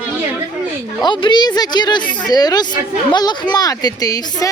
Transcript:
Обрізати і розмалохматити і все.